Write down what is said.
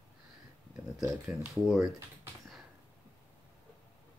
I'm gonna type in Ford.